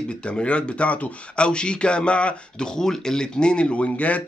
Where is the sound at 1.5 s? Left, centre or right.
Left.